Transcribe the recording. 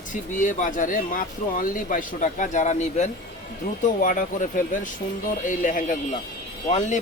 বিয়ে বাজারে মাত্র অনলি 2200 টাকা। যারা নেবেন দ্রুত অর্ডার করে ফেলবেন সুন্দর এই লেহেঙ্গাগুলা অনলি।